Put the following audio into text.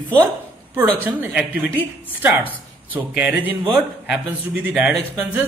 Before production activity starts. So carriage inward happens to be the direct expenses.